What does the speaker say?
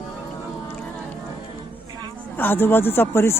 आजूबाजूचा परिसर.